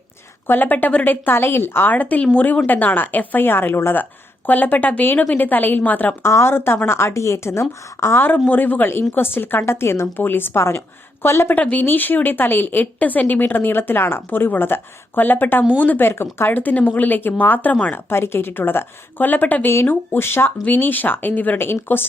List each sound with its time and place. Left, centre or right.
0.4 s a woman's voice: left
6.2 s a woman's voice: left
11.5 s a woman's voice: left
17.9 s a woman's voice: left
19.7 s a woman's voice: left